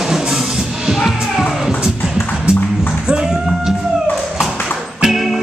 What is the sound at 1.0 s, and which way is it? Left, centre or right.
Music, centre.